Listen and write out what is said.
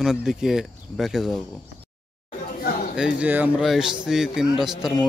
দিকে ব্যাকে যাব। এই যে আমরা এসেছি তিন রাস্তার মোড়।